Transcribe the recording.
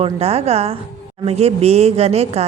ಕೊಂಡಾಗ ನಮಗೆ ಬೇಗನೆ.